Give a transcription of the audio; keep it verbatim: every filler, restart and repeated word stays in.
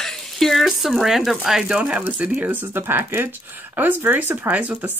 Here's some random, I don't have this in here, this is the package. I was very surprised with the